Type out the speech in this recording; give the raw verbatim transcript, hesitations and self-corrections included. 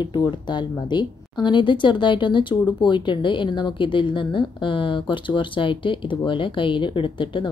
ഇട്ട് കൊടുത്താൽ മതി. അങ്ങനെ ഇത് ചെറുതായിട്ടൊന്ന് ചൂട് പോയിട്ടുണ്ട്. ഇനി നമുക്കിതിൽ നിന്ന് കുറച്ച് കുറച്ചായിട്ട് ഇതുപോലെ കയ്യിൽ എടുത്തിട്ട്.